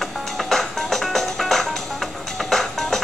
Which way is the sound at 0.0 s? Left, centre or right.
Centre.